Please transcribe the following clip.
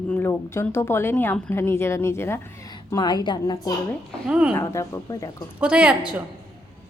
লোকজন তো বলেনি, আমরা নিজেরা নিজেরা মাই রান্না করবে, খাওয়া দাওয়া করবো। দেখো কোথায় যাচ্ছ?